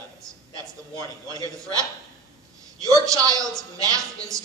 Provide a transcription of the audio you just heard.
That's the warning. You want to hear the threat? Your child's math instruction.